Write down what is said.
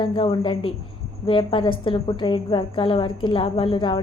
ఉండండి. వ్యాపారస్తులకు, ట్రేడ్ వర్గాల వారికి లాభాలు రావడం.